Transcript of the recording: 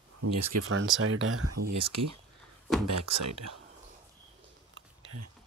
ये इसकी front side है, ये इसकी बैक साइड है।